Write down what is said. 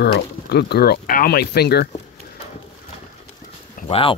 Girl, good girl. Ow, my finger. Wow.